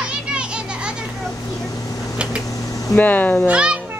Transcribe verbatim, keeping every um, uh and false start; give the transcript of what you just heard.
And the other girl here. Mama.